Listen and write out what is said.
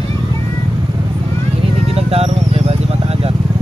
Ini di ginagtarong kay ba di matagak.